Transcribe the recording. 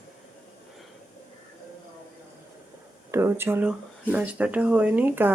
তো চলো নাস্তাটা হয়নি।